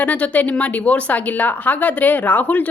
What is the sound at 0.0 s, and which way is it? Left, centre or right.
A woman's voice, left.